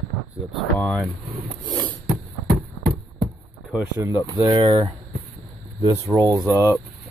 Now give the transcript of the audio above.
Zip's fine. Cushioned up there. This rolls up.